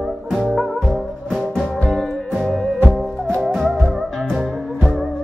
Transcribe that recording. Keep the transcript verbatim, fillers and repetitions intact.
(no speech)